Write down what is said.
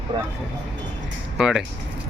ನೋಡ್ರಿ.